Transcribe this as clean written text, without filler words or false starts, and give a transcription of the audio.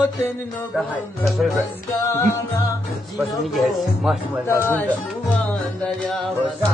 تہ ہائے بس نِکی ہیس ماشٹر۔